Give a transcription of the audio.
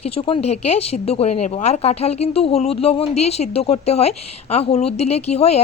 কিছুক্ষণ ঢেকে সিদ্ধ করে নেব। আর কাঁঠাল কিন্তু হলুদ লবণ দিয়ে সিদ্ধ করতে হয়। আর হলুদ দিলে কি হয়,